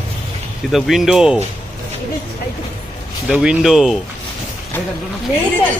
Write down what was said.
See the window. The window.